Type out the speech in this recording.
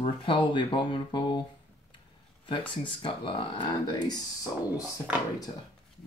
Repel the Abominable, Vexing Scuttler, and a Soul Separator.